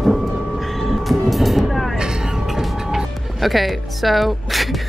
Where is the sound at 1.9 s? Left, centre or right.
Right.